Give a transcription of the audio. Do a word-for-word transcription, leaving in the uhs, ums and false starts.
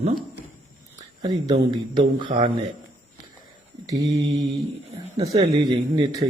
နော်အဲ့ဒီသုံးဒီသုံးခါနဲ့ဒီနှစ်ဆယ့်လေးချိန်နှစ်ထိပ်။